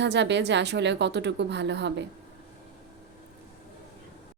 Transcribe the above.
যাবে যে আসলে কতটুকু ভালো হবে।